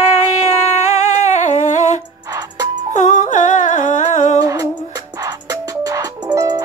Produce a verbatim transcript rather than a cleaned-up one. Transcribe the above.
Yeah. Oh, oh.